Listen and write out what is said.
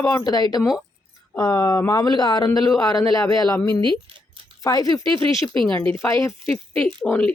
బాగుంటుంది ఐటము. మామూలుగా 600, 650 అలా అమ్మింది. 550 ఫ్రీ షిప్పింగ్ అండి ఇది. 550 ఓన్లీ.